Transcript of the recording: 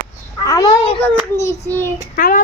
আমার এগুলো নিয়েছি। আমার।